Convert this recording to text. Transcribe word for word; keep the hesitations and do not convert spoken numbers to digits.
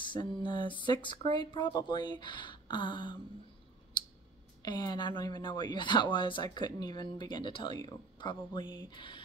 In the sixth grade probably. Um, and I don't even know what year that was. I couldn't even begin to tell you. Probably.